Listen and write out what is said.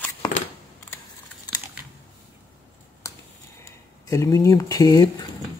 Aluminium tape.